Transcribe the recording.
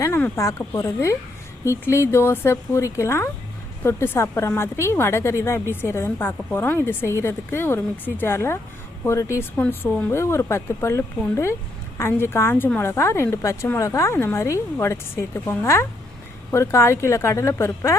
நம்ம பார்க்க போகிறது இட்லி, தோசை, பூரிக்கெல்லாம் தொட்டு சாப்பிட்ற மாதிரி வடகறி தான் எப்படி செய்கிறதுன்னு பார்க்க போகிறோம். இது செய்கிறதுக்கு ஒரு மிக்சி ஜாரில் ஒரு டீஸ்பூன் சோம்பு, ஒரு 10 பல் பூண்டு, 5 காஞ்ச மிளகா, 2 பச்சை மிளகா இந்த மாதிரி உடச்சி சேர்த்துக்கோங்க. ஒரு 1/4 கிலோ கடலை பருப்பை